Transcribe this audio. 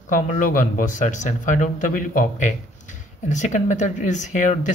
common log on both sides and find out the value of a. And the second method is here.